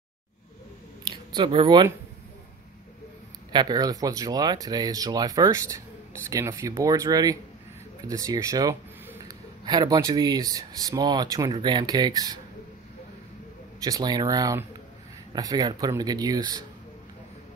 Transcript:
What's up, everyone? Happy early 4th of July. Today is July 1st. Just getting a few boards ready for this year's show. I had a bunch of these small 200-gram cakes just laying around, and I figured I'd put them to good use.